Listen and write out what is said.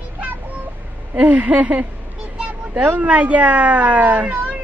Toma ya.